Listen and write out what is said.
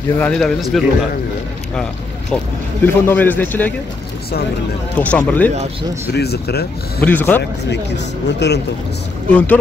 Генеральный доверенность berilaveradi. Ha, xo'p. Telefon nomeringiz nechi aka? 91 91lik 140 140 8214 19. 14.